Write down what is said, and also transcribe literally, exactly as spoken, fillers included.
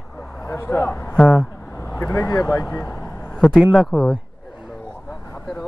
हाँ। कितने की है बाइक ये? तो तीन लाख हो।